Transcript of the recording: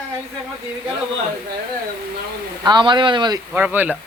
ആ മതി മതി മതി, കുഴപ്പമില്ല.